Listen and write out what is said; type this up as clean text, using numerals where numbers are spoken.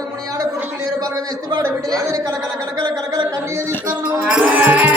ఆడ కొడుకు లేరు, బలగం ఎత్తిపాడు బిడ్డ లేదని కలకల కలకల కలకల కన్నీరు తీస్తాను.